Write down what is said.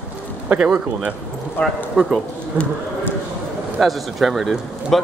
Okay, we're cool now. All right. We're cool. That's just a tremor, dude. But